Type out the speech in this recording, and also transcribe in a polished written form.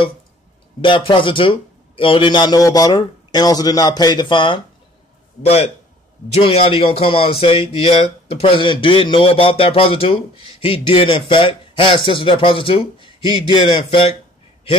That prostitute, or did not know about her, and also did not pay the fine. But Giuliani gonna come out and say, yeah, the president did know about that prostitute. He did, in fact, have sex with that prostitute. He did, in fact,